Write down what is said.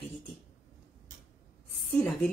vérité. Si la vérité.